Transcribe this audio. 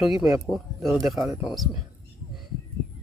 होगी, मैं आपको ज़रूर दिखा देता हूँ उसमें।